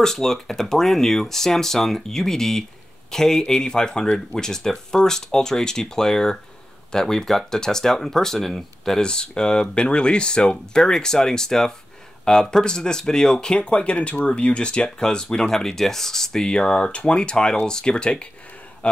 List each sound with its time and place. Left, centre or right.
0.0 s speech: centre
9.0 s speech: centre